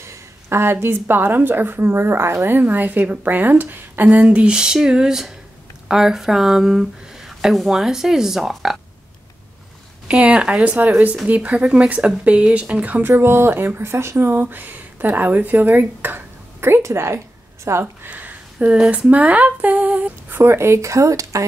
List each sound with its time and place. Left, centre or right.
0.0 s a woman's voice: right; by 8.7 s centre
10.0 s a woman's voice: centre
12.8 s a woman's voice: right
13.1 s speech: right
18.1 s a sound: right
18.9 s a woman's voice: centre
20.2 s speech: right